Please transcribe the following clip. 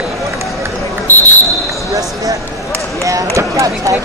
You guys see that? Yeah.